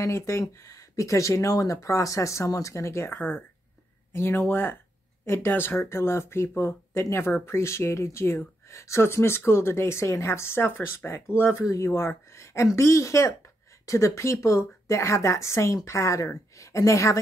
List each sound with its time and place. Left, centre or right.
0.0 s speech: left